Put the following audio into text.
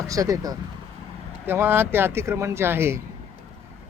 लक्षात येतं तेव्हा ते अतिक्रमण जे आहे.